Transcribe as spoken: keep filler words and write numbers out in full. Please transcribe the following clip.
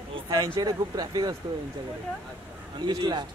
हा, यांच्याकडे खूप ट्रॅफिक असतो यांच्याकडे ईस्टला.